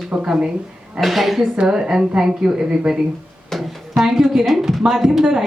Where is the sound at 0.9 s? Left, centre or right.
Centre.